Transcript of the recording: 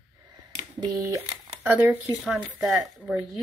The other coupons that were